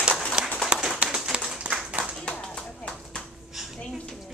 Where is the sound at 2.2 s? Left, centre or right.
Centre.